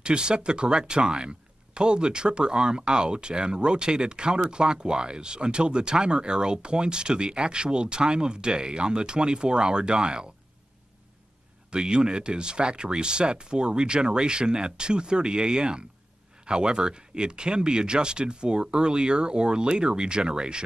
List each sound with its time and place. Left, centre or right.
0.0 s speech: right
11.7 s speech: right